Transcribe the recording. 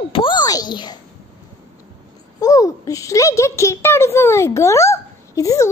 Boy! Oh, should I get kicked out if I'm a girl? Is this